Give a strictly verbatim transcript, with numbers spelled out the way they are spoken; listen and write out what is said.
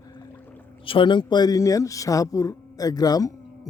ছয় নং পয়ের ইউনিয়ন, শাহপুর এক গ্রাম।